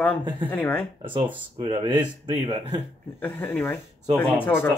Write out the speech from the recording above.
Anyway. That's all screwed up. It is B, but anyway. So as you can tell, I got a